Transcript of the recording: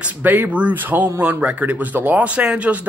Babe Ruth's home run record. It was the Los Angeles